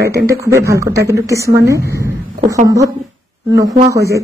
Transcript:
তেন্তে খুবেই ভাল কথা, কিন্তু কিছুমানে সম্ভৱ নোহোৱা হৈ যায়।